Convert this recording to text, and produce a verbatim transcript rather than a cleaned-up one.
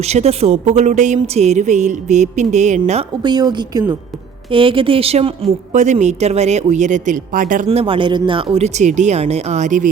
ഔഷധ സോപ്പുകളുടെയും ചേരുവയിൽ വേപ്പിൻ്റെ എണ്ണ ഉപയോഗിക്കുന്നു. ഏകദേശം മുപ്പത് മീറ്റർ വരെ ഉയരത്തിൽ പടർന്ന് വളരുന്ന ഒരു ചെടിയാണ് ആര്യവേപ്പ്.